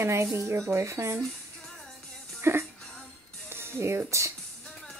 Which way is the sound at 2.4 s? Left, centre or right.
Right.